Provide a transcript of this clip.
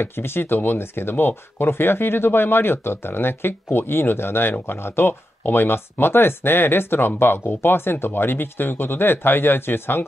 厳しいと思うんですけれども、このフェアフィールドバイマリオットだったらね、結構いいのではないのかなと思います。またですね、レストランバー 5% 割引ということで、滞在中3